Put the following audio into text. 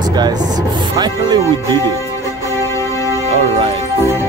Guys, finally we did it. All right.